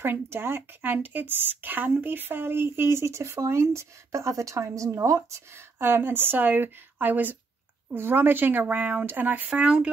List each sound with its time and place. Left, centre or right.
0.0 s speech: right
5.8 s speech: right
9.5 s speech: centre